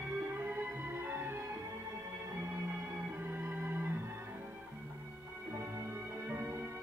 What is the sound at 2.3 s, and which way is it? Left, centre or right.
Organ, right.